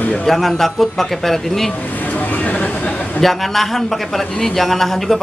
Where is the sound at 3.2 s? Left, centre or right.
Centre.